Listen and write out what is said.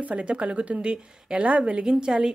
ఫలితం కలుగుతుంది, ఎలా వెలిగించాలి?